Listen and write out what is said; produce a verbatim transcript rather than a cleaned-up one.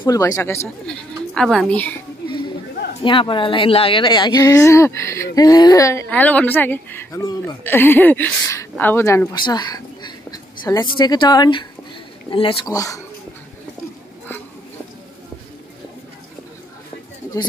Full भइसकेछ। अब हामी यहाँबाट लाइन लागेर यहाँ हेलो भन्नुहोस् आगे। अब जानुपर्छ। So let's take a turn and let's go.